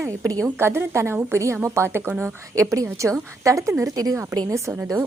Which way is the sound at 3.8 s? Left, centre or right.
Right.